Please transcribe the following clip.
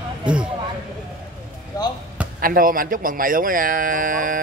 Anh thua mà anh chúc mừng mày luôn á nha.